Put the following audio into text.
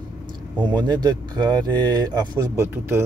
O monedă care a fost bătută.